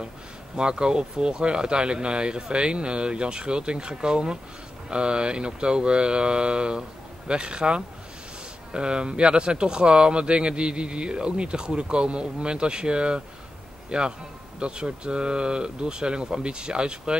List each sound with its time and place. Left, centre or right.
0.6 s a man's voice: right